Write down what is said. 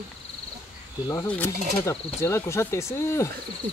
Thì nó xong cũng chỉ cho ta cũng chỉ là cũng sát tệ sư.